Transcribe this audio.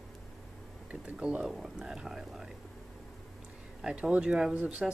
Look at the glow on that highlight. I told you I was obsessed.